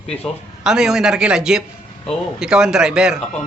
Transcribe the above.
Pesos. Ano yung inarkila? Jeep? Oo. Ikaw ang driver? Ako.